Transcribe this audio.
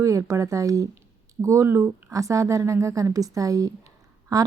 ఏర్పడతాయి. గోళ్ళు అసాధారణంగా కనిపిస్తాయి.